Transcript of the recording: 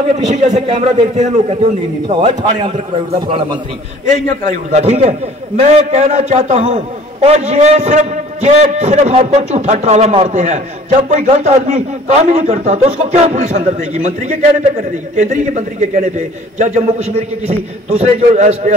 के पीछे जैसे कैमरा देखते हैं, लोग कहते हैं, "नहीं, नहीं, भरावा, थाने अंदर कराई ओड़दा फलाना मंत्री, एह् इ'यां कराई ओड़दा।" ठीक है, मैं कहना चाहता हूं, और ये सिर्फ आपको झूठा डरावा मारते हैं। जब कोई गलत आदमी काम ही नहीं करता तो उसको क्यों पुलिस अंदर देगी? मंत्री के कहने पे कर देगी, केंद्रीय के मंत्री के कहने पे, या जम्मू कश्मीर के किसी दूसरे जो